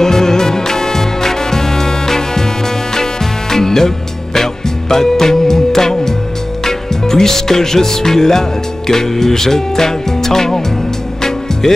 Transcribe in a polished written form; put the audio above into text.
Ne perds pas ton temps, puisque je suis là, que je t'attends.